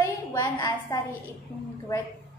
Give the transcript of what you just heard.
When I study in grade